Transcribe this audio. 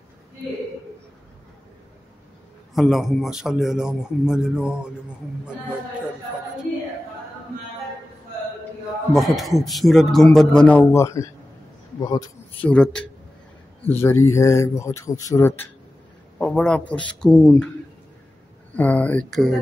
अल्लाहुम्मा सल्ली अला मुहम्मद व आले मुहम्मद। बहुत खूबसूरत गुंबद बना हुआ है, बहुत खूबसूरत ज़री है, बहुत खूबसूरत और बड़ा पुरसकून एक।